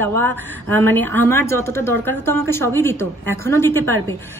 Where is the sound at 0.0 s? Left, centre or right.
Right.